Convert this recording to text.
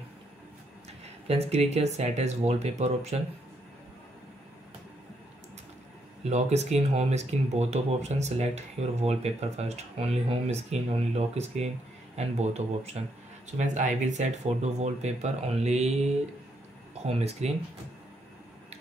Friends, click here set as wallpaper option. Lock screen, home screen, both of options. Select your wallpaper first. Only home screen, only lock screen, and both of option. So friends, I will set photo wallpaper only home screen.